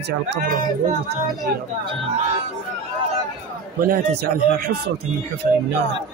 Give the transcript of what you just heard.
اجعل قبره روضة من رياض الجنة، ولا تجعلها حفرة من حفر النار.